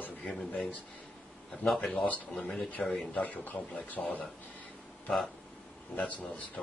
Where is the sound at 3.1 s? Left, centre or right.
Left.